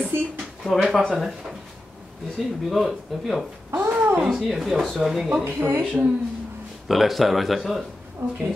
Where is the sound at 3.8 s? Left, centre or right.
Right.